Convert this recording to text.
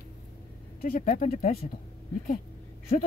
这些100%石头，你看，石头。